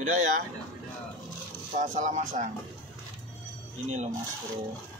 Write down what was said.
Beda ya? Apa salah masang? Ini loh Mas Bro.